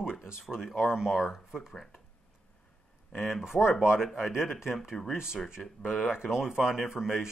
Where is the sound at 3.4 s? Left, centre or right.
Centre.